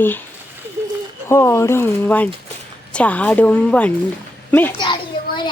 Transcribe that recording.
ഓടും വൺ ചാടും വണ്ട്. മേ.